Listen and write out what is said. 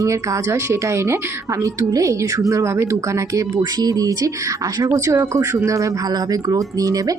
এর কাজ হয় সেটা এনে আমি তুলে এই যে সুন্দরভাবে দুখানাকে বসিয়ে দিয়েছি। আশা করছি ওরা খুব সুন্দরভাবে ভালোভাবে গ্রোথ নিয়ে নেবে।